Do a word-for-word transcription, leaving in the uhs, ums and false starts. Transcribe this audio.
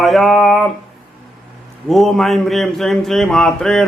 ఓం ఐం హ్రీం శ్రీం శ్రీ మాత్రే.